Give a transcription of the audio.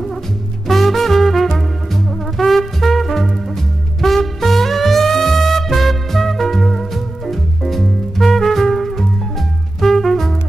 (no speech)